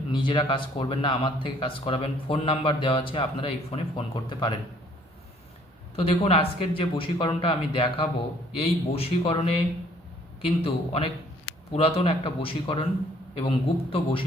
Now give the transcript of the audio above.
নিজেরা কাজ করবেন না, আমার থেকে কাজ করাবেন। ফোন নাম্বার দেওয়া আছে, আপনারা এই ফোনে ফোন করতে পারেন। তো দেখুন, আজকের যে বশীকরণটা আমি দেখাবো, এই বশীকরণে কিন্তু অনেক পুরাতন একটা বশীকরণ এবং গুপ্ত।